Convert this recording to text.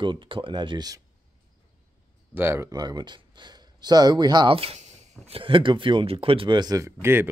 good cutting edges there at the moment. So we have a good few hundred quid's worth of gear.